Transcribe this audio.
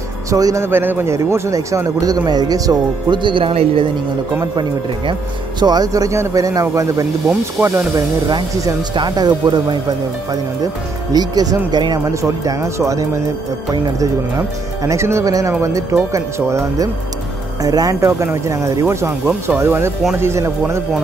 So இதில் வந்து பார்த்தீங்கன்னா கொஞ்சம் ரிவார்ட்ஸ் வந்து எக்ஸ்ட்ரா வந்து கொடுத்துருக்க மாதிரி இருக்குது. ஸோ கொடுத்துருக்குறாங்களா இல்லை நீங்கள் வந்து கமெண்ட் பண்ணி விட்டுருக்கேன். ஸோ அது தொடர்ச்சி வந்து பார்த்தீங்கன்னா நமக்கு வந்து பார்த்தீங்கன்னா பொம் ஸ்குவாடில் வந்து பார்த்தீங்கன்னா rank season start ஆக போகிறது மாதிரி பார்த்தீங்கன்னா வந்து லீக்கர்ஸும் கரீனா வந்து சொல்லிட்டாங்க. ஸோ அதே மாதிரி பாயிண்ட் எடுத்து வச்சுக்கோங்க. நெக்ஸ்ட் வந்து பார்த்தீங்கன்னா நமக்கு வந்து டோக்கன், ஸோ அதை வந்து ரேன் டோக்கன் வச்சு நாங்கள் ரிவார்ட்ஸ் வாங்குவோம். ஸோ அது வந்து போன சீசனில் போனது போன.